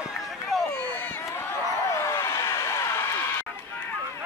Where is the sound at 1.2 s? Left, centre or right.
Left.